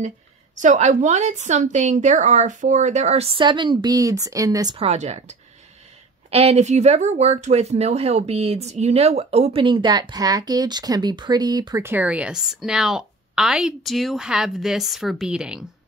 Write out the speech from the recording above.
So I wanted something, there are 7 beads in this project. And if you've ever worked with Mill Hill beads, you know opening that package can be pretty precarious. Now, I do have this for beading.